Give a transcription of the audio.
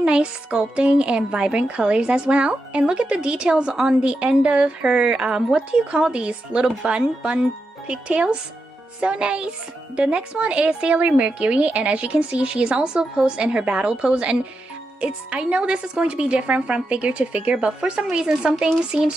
Nice sculpting and vibrant colors as well. And look at the details on the end of her, what do you call these? Little bun pigtails? So nice. The next one is Sailor Mercury, and as you can see, she is also posed in her battle pose, and I know this is going to be different from figure to figure, but for some reason something seems